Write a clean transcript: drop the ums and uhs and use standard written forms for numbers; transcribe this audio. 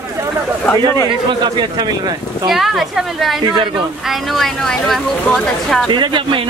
Response काफी अच्छा मिल रहा है। क्या अच्छा मिल रहा है? I know, I know, I know, I know, I hope बहुत अच्छा। तेजा जी, आप।